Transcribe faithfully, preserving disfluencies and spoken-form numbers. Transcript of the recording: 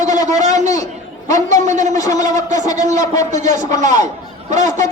అడుగుల దూరాన్ని పంతొమ్మిది నిమిషముల ఒక్క సెకండ్లో పూర్తి చేసుకున్నాయి. ప్రస్తుత.